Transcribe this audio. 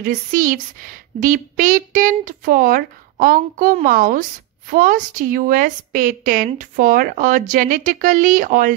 Receives the patent for OncoMouse, first US patent for a genetically